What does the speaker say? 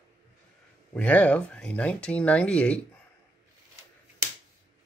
We have a 1998.